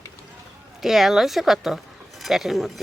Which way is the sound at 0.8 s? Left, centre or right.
Centre.